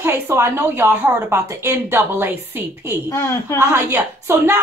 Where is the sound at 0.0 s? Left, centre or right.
Right.